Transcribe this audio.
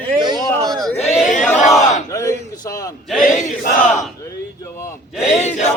జై కిసాన్, జై కిసాన్, జై జవాన్, జై.